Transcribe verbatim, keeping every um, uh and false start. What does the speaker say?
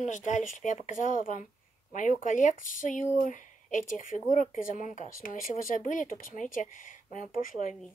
Ждали, чтобы я показала вам мою коллекцию этих фигурок из Among Us. Но если вы забыли, то посмотрите мое прошлое видео.